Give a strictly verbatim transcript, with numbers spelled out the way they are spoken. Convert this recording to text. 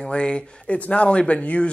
It's not only been used